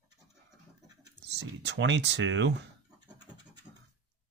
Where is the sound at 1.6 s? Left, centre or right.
Right.